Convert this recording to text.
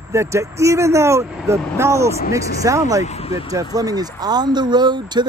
That even though the novel makes it sound like that Fleming is on the road to the